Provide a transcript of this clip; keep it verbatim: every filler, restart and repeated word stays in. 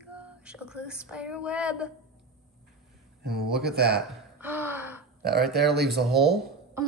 Gosh, it looks like a spider web. And look at that. That right there leaves a hole.